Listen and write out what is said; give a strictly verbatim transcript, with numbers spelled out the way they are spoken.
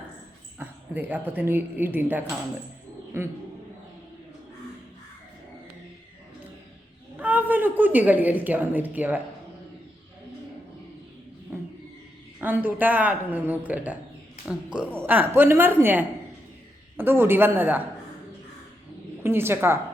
ആ, അതെ, അപ്പത്തിന് ഇടി ഉണ്ടാക്കാൻ വന്ന്. അവന് കുഞ്ഞു കളി കളിക്കാൻ വന്നിരിക്കവ. അന്തൂട്ടാ ആടണ് നോക്കേട്ടാ. ആ പൊന്നു മറിഞ്ഞേ, അത് ഓടി വന്നതാ കുഞ്ഞിച്ചക്ക.